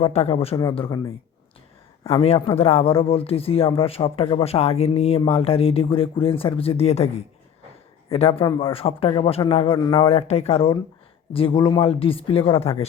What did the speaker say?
টাকা পয়সা নেওয়ার দরকার নেই। আমি আপনাদের আবারও বলতেছি, আমরা সব টাকা পয়সা আগে নিয়ে মালটা রেডি করে কুরিয়ার সার্ভিসে দিয়ে থাকি। এটা আপনার সব টাকা পয়সা না নেওয়ার একটাই কারণ, যেগুলো মাল ডিসপ্লে করা থাকে।